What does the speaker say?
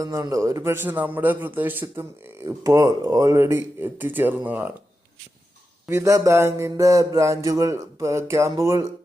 ഒരുപക്ഷെ നമ്മുടെ പ്രദേശത്തും ഇപ്പോൾ ഓൾറെഡി എത്തിച്ചേർന്നതാണ്. വിവിധ ബാങ്കിന്റെ ബ്രാഞ്ചുകൾ, ക്യാമ്പുകൾ.